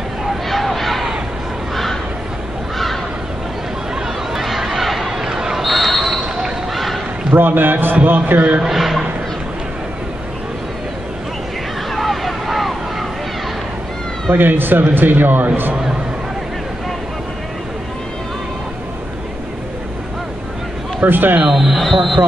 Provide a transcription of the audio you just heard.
Broadnax, the ball carrier. Play gain 17 yards. First down, Park.